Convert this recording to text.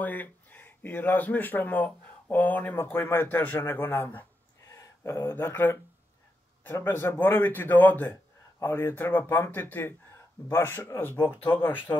I razmišljamo o onima kojima je teže nego nama. Dakle, treba zaboraviti da ode, ali je treba pamtiti baš zbog toga što